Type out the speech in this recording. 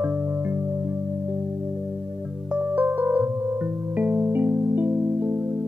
(no speech)